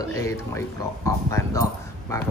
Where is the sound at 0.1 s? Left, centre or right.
Centre.